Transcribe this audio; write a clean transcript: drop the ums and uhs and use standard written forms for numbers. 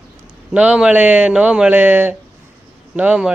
ન મળે, ન મળે, ન મળે.